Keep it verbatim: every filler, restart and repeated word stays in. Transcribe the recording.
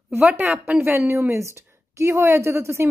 What happened when you missed? کی ہویا جدوں تسیں؟